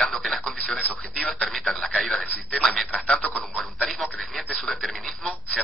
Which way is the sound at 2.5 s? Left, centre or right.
Centre.